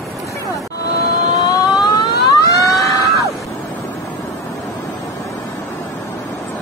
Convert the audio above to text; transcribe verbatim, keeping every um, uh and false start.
(no speech)